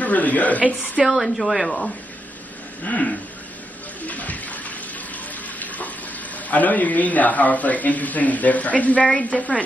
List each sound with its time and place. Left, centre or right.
0.0 s a man's voice: left
1.0 s a woman's voice: centre
2.8 s speech: left
4.0 s bathtub: left
6.3 s a man's voice: left